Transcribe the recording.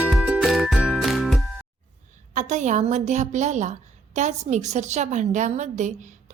आता यामध्ये आपल्याला त्याच मिक्सरच्या भांड्यामध्ये.